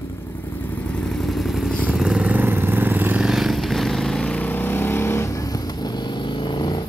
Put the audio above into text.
(no speech)